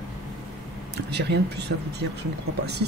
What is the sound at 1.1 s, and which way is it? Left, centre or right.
Speech, right.